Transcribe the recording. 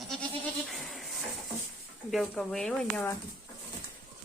Белка вилиняла.